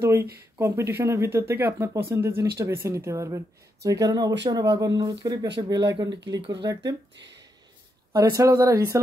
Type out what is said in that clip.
ওই কম্পিটিশনের ভিতর থেকে আপনার পছন্দের জিনিসটা বেছে নিতে পারবেন। তো এই কারণে অবশ্যই আমরা বারবার অনুরোধ করি পাশে বেল আইকনটি ক্লিক করে রাখতে। আর এছাড়াও যারা রিসেলার